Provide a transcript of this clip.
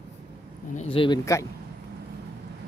Dây bên cạnh.